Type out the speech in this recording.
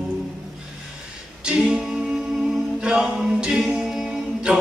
Ding dong, ding.